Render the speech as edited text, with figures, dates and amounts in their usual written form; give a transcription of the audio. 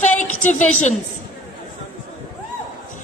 Fake divisions.